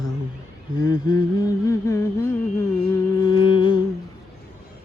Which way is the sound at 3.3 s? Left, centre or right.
Centre.